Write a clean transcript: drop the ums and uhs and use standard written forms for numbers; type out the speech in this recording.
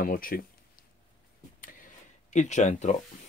Il centro.